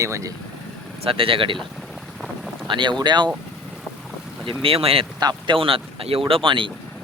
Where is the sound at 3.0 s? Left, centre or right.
Right.